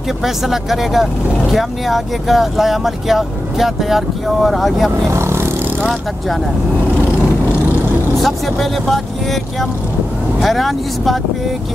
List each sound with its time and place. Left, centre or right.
0.2 s speech: centre
5.1 s vehicle: right
5.8 s speech: centre
8.2 s speech: centre